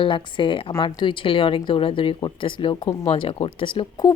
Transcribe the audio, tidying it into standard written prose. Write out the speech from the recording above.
লাগছে। আমার দুই ছেলে অনেক দৌড়াদৌড়ি করতেছিল, খুব মজা করতেছিল, খুব।